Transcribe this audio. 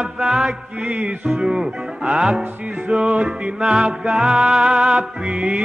Δάκι σου, αξίζω την αγάπη.